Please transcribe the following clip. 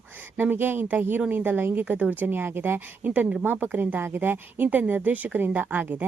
ನಮಗೆ ಇಂಥ ಹೀರೋನಿಂದ ಲೈಂಗಿಕ ದೌರ್ಜನ್ಯ ಆಗಿದೆ, ಇಂಥ ನಿರ್ಮಾಪಕರಿಂದ ಆಗಿದೆ, ಇಂಥ ನಿರ್ದೇಶಕರಿಂದ ಆಗಿದೆ.